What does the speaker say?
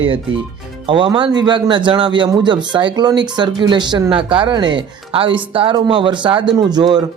હતી. હવામાન વિભાગના જણાવ્યા મુજબ, સાયક્લોનિક સર્ક્યુલેશનના કારણે આ વિસ્તારોમાં વરસાદનું જોર.